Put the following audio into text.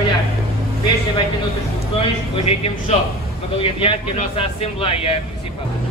Fez vai tendo outras funções, hoje aí temos só uma galeria de arte e a nossa Assembleia Municipal.